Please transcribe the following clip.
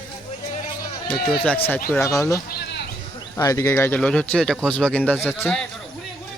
দেখতে পাচ্ছি এক সাইড করে রাখা হলো। আর এদিকে গাড়িটা লোড হচ্ছে, এটা খোসবাগ ইন্দাস যাচ্ছে।